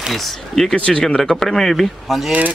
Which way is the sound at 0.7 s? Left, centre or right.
Left.